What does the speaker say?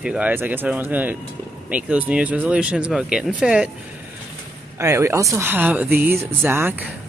You guys, I guess everyone's gonna make those New Year's resolutions about getting fit. All right, we also have these Zac.